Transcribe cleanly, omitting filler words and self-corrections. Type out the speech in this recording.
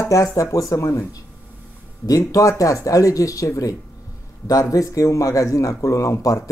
Astea poți să mănânci. Din toate astea, alegeți ce vrei. Dar vezi că e un magazin acolo la un parter.